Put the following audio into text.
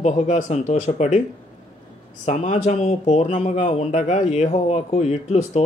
బహుగా సంతోషపడి సమాజము పూర్ణముగా ఉండగా యెహోవాకు ఇట్లు.